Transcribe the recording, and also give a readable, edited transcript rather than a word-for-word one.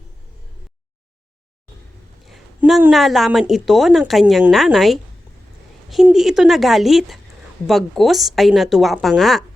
Nang nalaman ito ng kanyang nanay, hindi ito nagalit. Bagkus ay natuwa pa nga.